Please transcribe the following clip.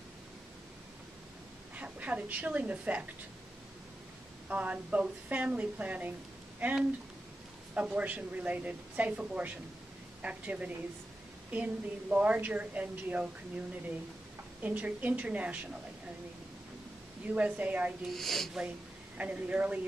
Had a chilling effect on both family planning and abortion-related, safe abortion activities in the larger NGO community internationally. I mean, USAID simply, and in the early